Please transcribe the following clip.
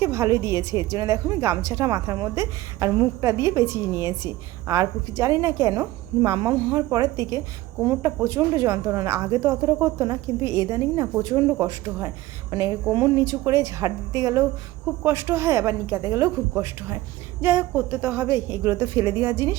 ভালোই দিয়েছে। এর জন্য দেখো আমি গামছাটা মাথার মধ্যে আর মুখটা দিয়ে পেঁচিয়ে নিয়েছি। আর জানি না কেন মাম্মাম হওয়ার পরের থেকে কোমরটা প্রচণ্ড যন্ত্রণা, আগে তো অতটা করতো না, কিন্তু ইদানিং না প্রচণ্ড কষ্ট হয়। মানে কোমর নিচু করে ঝাড় দিতে গেলেও খুব কষ্ট হয়, আবার নিকাতে গেলেও খুব কষ্ট হয়। যাই হোক, করতে তো হবে, এগুলো তো ফেলে দেওয়ার জিনিস।